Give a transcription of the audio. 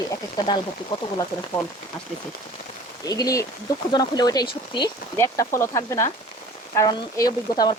এক একটা ডাল ভর্তি কতগুলা করে ফল আসতেছে। এগুলি দুঃখজনক হলে ওইটাই সত্যি যে একটা ফলও থাকবে না, কারণ এই অভিজ্ঞতা আমার।